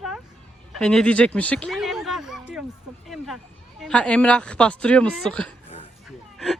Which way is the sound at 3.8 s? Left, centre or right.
Centre.